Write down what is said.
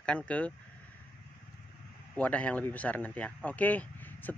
Ke wadah yang lebih besar nanti ya. Oke.